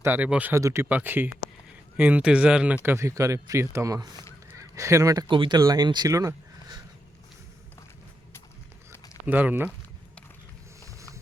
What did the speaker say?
তারে বসা দুটি পাখি, ইন্তেজার না কভি করে প্রিয়তমা, এরকম একটা কবিতার লাইন ছিল না? দারুণ না?